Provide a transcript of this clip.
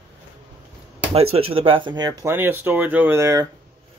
Light switch for the bathroom here. Plenty of storage over there.